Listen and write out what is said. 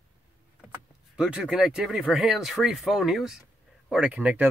Bluetooth connectivity for hands-free phone use, or to connect